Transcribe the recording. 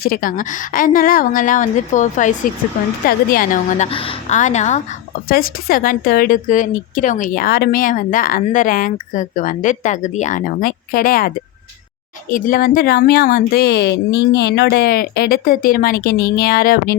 வச்சுருக்காங்க. அதனால அவங்கெல்லாம் வந்து 4, 5, 6க்கு வந்து தகுதியானவங்க தான். ஆனால் ஃபஸ்ட்டு, செகண்ட், தேர்டுக்கு நிற்கிறவங்க யாருமே வந்து அந்த ரேங்க்குக்கு வந்து தகுதியானவங்க கிடையாது. இதில் வந்து ரம்யா வந்து நீங்கள் என்னோடய இடத்த தீர்மானிக்க நீங்கள் யார் அப்படின்னு.